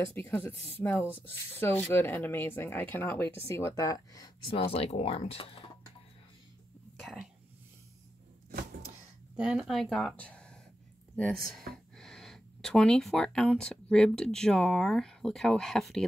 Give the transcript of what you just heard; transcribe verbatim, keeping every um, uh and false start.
Because it smells so good and amazing. I cannot wait to see what that smells like warmed. Okay. Then I got this twenty-four ounce ribbed jar. Look how hefty.